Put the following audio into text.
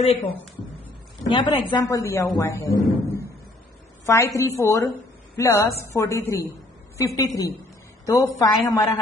देखो यहाँ पर एग्जाम्पल दिया हुआ है 534 प्लस 43 53, तो 5 हमारा।